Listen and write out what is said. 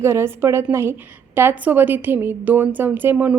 गरज पडत नाही. त्याचसोबत इथे मी 2 चमचे मनुके.